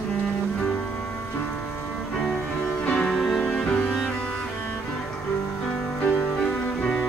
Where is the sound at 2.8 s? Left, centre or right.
Centre.